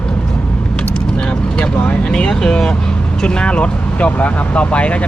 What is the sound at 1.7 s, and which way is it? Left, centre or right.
Vehicle, left.